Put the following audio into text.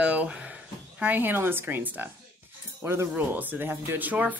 So, how are you handling the screen stuff? What are the rules? Do they have to do a chore?